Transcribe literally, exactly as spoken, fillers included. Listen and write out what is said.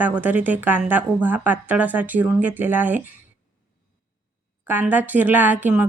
अगोदर इथे कांदा उभा पातळ असा चिरून घेतलेला आहे. कांदा चिरला की मग.